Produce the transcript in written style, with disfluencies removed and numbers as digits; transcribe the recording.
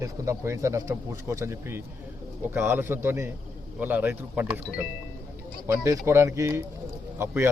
వేసుకుందాం, పోయినసారి నష్టం పూడ్చుకోవచ్చు అని చెప్పి ఒక ఆలోచనతో ఇవాళ రైతులు పంట వేసుకుంటారు. పంట వేసుకోవడానికి అప్పు.